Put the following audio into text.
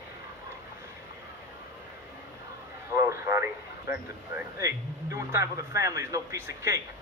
Hello, Sonny. Expected thing. Hey, doing time for the family is no piece of cake.